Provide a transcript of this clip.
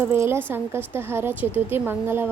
ఒకవేళ సంకష్టహర చతుర్థి మంగళవారం.